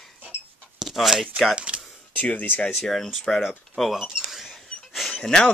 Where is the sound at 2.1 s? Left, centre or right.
Left.